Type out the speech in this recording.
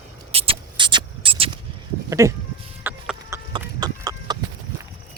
હટી.